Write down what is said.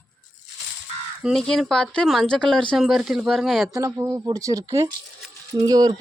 இன்றைக்கின்னு பார்த்து மஞ்சள் கலர் செம்பருத்தியில் பாருங்கள் எத்தனை பூ பிடிச்சிருக்கு. இங்கே ஒரு.